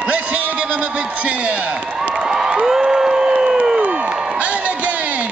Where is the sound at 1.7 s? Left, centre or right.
Right.